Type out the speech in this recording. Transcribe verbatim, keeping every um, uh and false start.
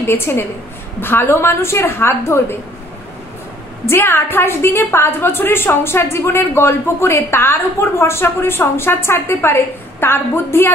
বেছে নেবে, ভালো মানুষের হাত ধরবে। যে আঠাশ দিনে পাঁচ বছরের সংসার জীবনের গল্প করে তার উপর ভরসা করে সংসার ছাড়তে পারে, তার বুদ্ধি।